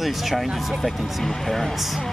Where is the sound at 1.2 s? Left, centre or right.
Centre.